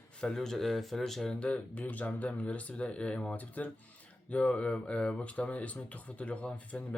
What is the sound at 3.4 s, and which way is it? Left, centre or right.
Speech, left.